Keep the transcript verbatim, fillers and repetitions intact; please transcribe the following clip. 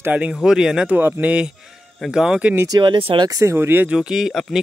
Starting हो रही है ना, तो अपने गांव के नीचे वाले सड़क से हो रही है, जो कि अपनी।